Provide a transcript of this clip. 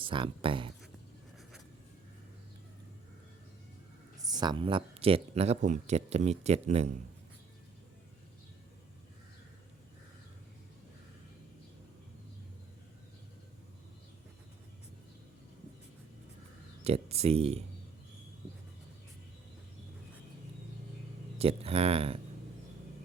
38สำหรับ 7 นะครับผม 7 จะมี 71 74 75